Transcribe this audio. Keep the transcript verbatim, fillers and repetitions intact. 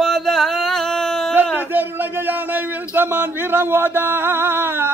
யானை வீழ்த்தமான் வீரம் ஓதா.